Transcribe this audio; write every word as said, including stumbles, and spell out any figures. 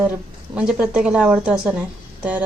तर म्हणजे प्रत्येकाला आवडतो असं नाही. तर.